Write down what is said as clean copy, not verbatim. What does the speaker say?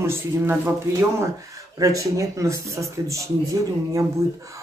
Мы сидим на два приема. Врачей нет, но со следующей недели у меня будет.